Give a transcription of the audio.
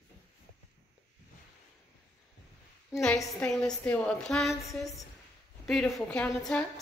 Nice stainless steel appliances, beautiful countertops.